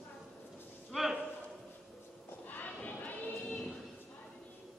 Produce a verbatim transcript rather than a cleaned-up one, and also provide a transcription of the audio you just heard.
Twelve.